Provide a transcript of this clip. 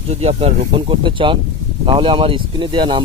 যদি আপনারা রোপণ করতে চান তাহলে আমার স্ক্রিনে দেওয়া নাম্বার।